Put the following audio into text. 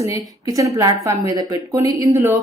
kitchen platform మీద పెట్టుకుని ఇందులో